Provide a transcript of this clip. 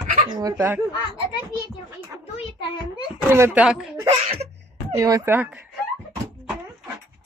И вот так. А, это ветер их дует, а И вот так. И вот так.